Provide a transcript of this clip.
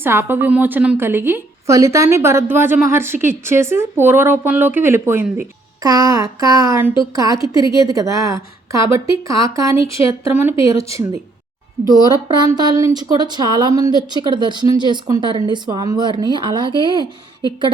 శాప విమోచనం కలిగి ఫలితాన్ని భరద్వాజ మహర్షికి ఇచ్చేసి పూర్వరూపంలోకి వెళ్ళిపోయింది. కా కా అంటూ కాకి తిరిగేది కదా, కాబట్టి కాకాని క్షేత్రం అని పేరు వచ్చింది. దూర ప్రాంతాల నుంచి కూడా చాలామంది వచ్చి ఇక్కడ దర్శనం చేసుకుంటారండి స్వామివారిని. అలాగే ఇక్కడ.